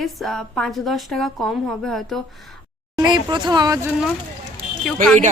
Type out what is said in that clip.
5-10 টাকা কম হবে হয়তো। এই প্রথম আমার জন্য কেউ।